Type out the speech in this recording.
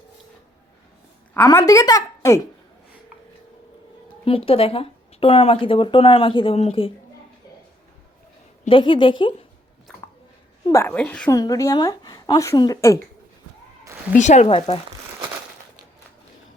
আমার দিকে তাক, এই মুখটা দেখা। টোনার মাখিয়ে দেবো, টোনার মাখিয়ে দেবো মুখে। দেখি দেখি, বাবা সুন্দরী আমার, আমার সুন্দর। এই বিশাল ভয় পায়।